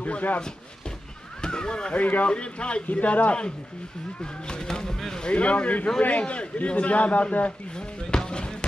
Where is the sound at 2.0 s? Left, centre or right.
Left.